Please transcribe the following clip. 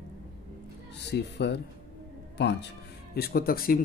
0 5। इसको तकसीम।